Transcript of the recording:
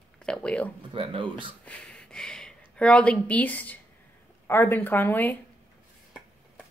Look at that whale. Look at that nose. Heraldic Beast, Arbin Conway.